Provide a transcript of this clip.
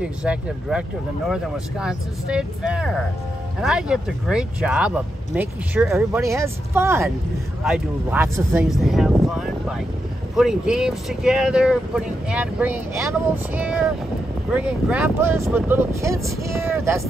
Executive Director of the Northern Wisconsin State Fair. And I get the great job of making sure everybody has fun. I do lots of things to have fun by putting games together, bringing animals here, bringing grandpas with little kids here. That's